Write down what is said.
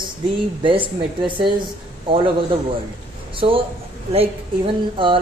The best mattresses all over the world. So like even.